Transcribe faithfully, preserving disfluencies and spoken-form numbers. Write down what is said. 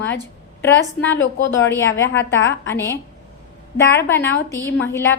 જ ટ્રસ્ટના લોકો દોડી આવ્યા હતા અને દાળ બનાવતી મહિલા.